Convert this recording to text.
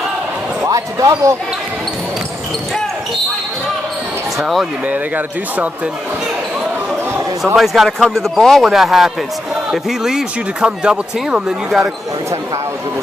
Watch a double. I'm telling you, man, they got to do something. Somebody's got to come to the ball when that happens. If he leaves you to come double team him, then you got to. Every time Kyle dribbles.